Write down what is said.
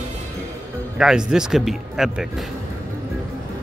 Guys, this could be epic.